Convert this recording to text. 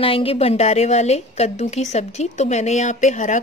बनाएंगे भंडारे वाले कद्दू की सब्जी। तो मैंने यहाँ पे हरा